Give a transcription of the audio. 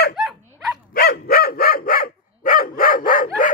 (no speech)